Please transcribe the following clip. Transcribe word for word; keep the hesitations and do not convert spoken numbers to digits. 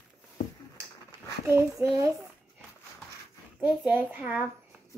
This is this is how.